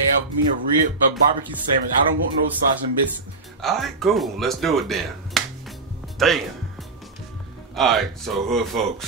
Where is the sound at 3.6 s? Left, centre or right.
Centre.